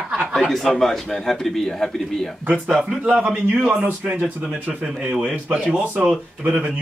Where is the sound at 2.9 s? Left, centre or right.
Right.